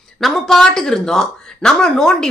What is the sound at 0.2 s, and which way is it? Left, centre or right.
Speech, centre.